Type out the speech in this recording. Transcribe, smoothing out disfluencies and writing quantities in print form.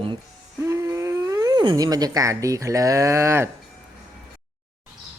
นี่บรรยากาศดีค่ะเลิศ